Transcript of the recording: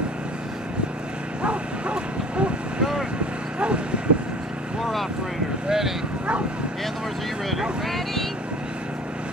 Floor operator. Ready. Handlers, are you ready? Ready.